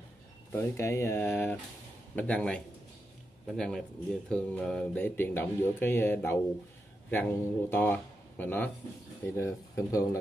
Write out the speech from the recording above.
Tới cái bánh răng này, bánh răng này thường để truyền động giữa cái đầu răng rotor và nó thì thường thường là.